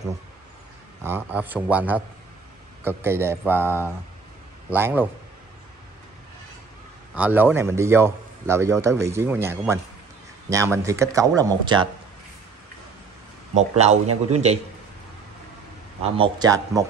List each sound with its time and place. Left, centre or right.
1.0 s a man's voice: centre
7.2 s a man's voice: centre
13.6 s a man's voice: centre
16.0 s a man's voice: centre